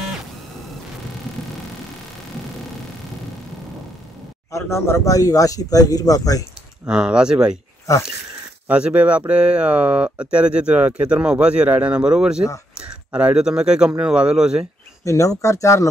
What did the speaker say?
મારું નામ રબારી વાસીભાઈ વીરમાભાઈ. હા, વાસીભાઈ. હા વાસીભાઈ, હવે આપણે અત્યારે જે ખેતરમાં ઊભા છીએ રાયડાના, બરોબર છે? આ રાયડો તમે કઈ કંપનીનો વાવેલો છે? એ નવકાર 4.